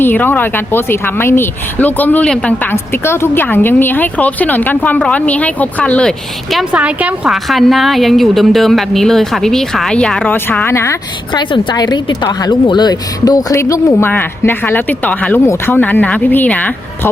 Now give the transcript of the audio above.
มีร่องรอยการโป๊สีทับไม่มีลูกกลมลูกเหลี่ยมต่างๆสติกเกอร์ทุกอย่างยังมีให้ครบฉนวนกันความร้อนมีให้ครบคันเลย แก้มซ้ายแก้มขวาคันหน้ายังอยู่เดิมๆแบบนี้เลยค่ะพี่ๆขาอย่ารอช้านะ ใครสนใจรีบติดต่อหาลูกหมูเลย ดูคลิปลูกหมูมานะคะ แล้วติดต่อหาลูกหมูเท่านั้นนะพี่ๆนะเพราะ